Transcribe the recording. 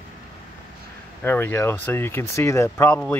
There we go. So you can see that probably